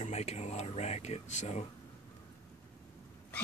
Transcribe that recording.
They're making a lot of racket, so.